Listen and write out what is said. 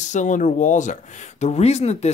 Cylinder walls are. The reason that